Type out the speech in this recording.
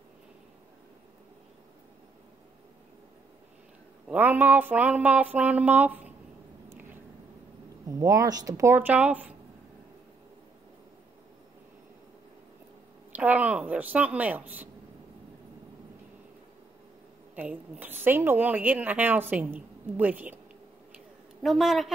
Run them off, run them off, run them off. Wash the porch off. I don't know, there's something else. They seem to want to get in the house with you. No matter how.